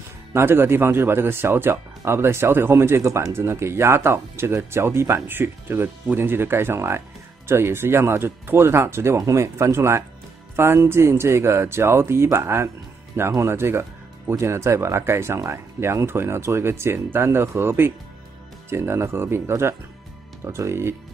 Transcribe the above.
那这个地方就是把这个小脚啊，不对，小腿后面这个板子呢给压到这个脚底板去，这个部件记得盖上来。这也是一样的，就拖着它直接往后面翻出来，翻进这个脚底板，然后呢，这个部件呢再把它盖上来，两腿呢做一个简单的合并，简单的合并到这，到这里。